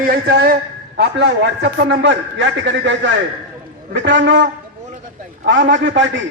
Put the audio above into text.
यायचं आहे. आपला व्हॉट्सअपचा नंबर या ठिकाणी द्यायचा आहे. मित्रांनो, आम आदमी पार्टी.